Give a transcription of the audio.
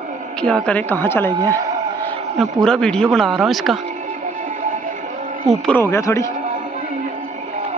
क्या करें, कहाँ चले गए? मैं पूरा वीडियो बना रहा हूँ इसका, ऊपर हो गया थोड़ी।